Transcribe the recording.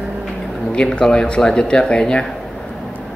Mungkin kalau yang selanjutnya kayaknya.